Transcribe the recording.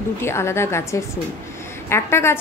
দুটি আলাদা গাছের ফুল। একটা গাছ।